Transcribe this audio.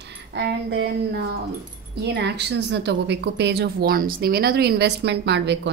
And then ಏನು ಆ್ಯಕ್ಷನ್ಸ್ನ ತೊಗೋಬೇಕು? Page of wands. ನೀವೇನಾದರೂ ಇನ್ವೆಸ್ಟ್ಮೆಂಟ್ ಮಾಡಬೇಕು.